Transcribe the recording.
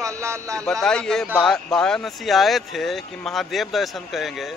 बताइए, वाराणसी आए थे कि महादेव दर्शन करेंगे।